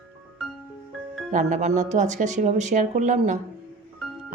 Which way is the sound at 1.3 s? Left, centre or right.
Right.